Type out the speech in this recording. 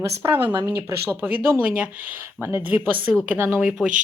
Справами. Мені прийшло повідомлення. У мене дві посилки на новій почті.